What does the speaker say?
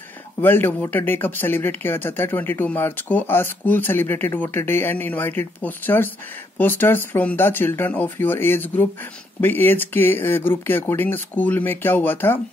World water day कब celebrate किया जाता है? 22 मार्च को। A school celebrated water day and invited posters from the children of your age group. भाई as के ग्रुप के अकॉर्डिंग स्कूल में क्या हुआ था?